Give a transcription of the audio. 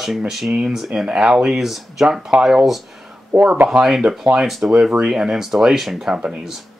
Machines in alleys, junk piles, or behind appliance delivery and installation companies.